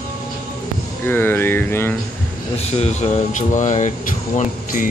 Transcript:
Good evening. This is July 20.